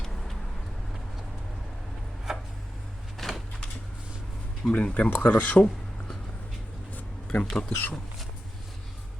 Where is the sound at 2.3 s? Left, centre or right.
Centre.